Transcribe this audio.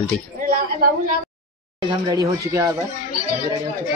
हम रेडी हो चुके हैं और बस मैं भी रेडी हो चुका।